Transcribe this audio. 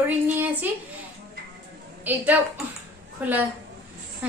নিয়েছি, এটাও খোলা।